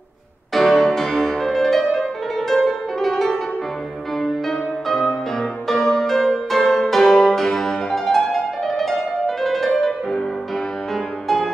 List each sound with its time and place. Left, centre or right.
0.6 s music: centre
11.2 s music: centre